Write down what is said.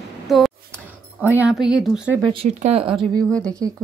तो और यहाँ पे ये दूसरे बेडशीट का रिव्यू है, देखिए।